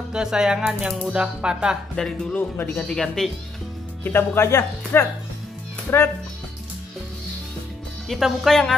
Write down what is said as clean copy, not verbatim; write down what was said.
Kesayangan yang udah patah dari dulu nggak diganti-ganti. Kita buka aja. Tret, tret. Kita buka yang